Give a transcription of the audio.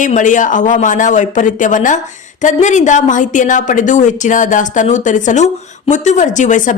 ಮಳೆಯ ಹವಾಮಾನ ವೈಪರೀತ್ಯವನ್ನ ತಜ್ಞರಿಂದ ಮಾಹಿತಿಯನ್ನ ಪಡೆದು ಹೆಚ್ಚಿನ ದಾಸ್ತಾನು ತರಿಸಲು ಮುತುವರ್ಜಿ ವಹಿಸಬೇಕು.